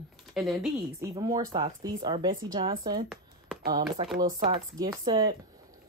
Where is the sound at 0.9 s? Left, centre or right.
Centre.